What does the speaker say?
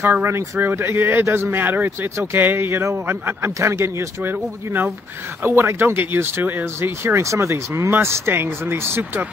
Car running through it. It doesn't matter. It's okay. You know, I'm kind of getting used to it. You know, what I don't get used to is hearing some of these Mustangs and these souped up